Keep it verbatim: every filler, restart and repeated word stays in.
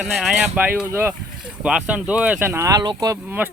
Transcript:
અને અહીંયા બાયું જો વાસણ ધોવે છે ને આ લોકો મસ્ત.